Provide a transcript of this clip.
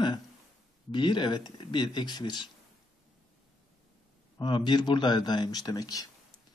Mi? 1, evet, 1, eksi 1. 1 buradaymış demek.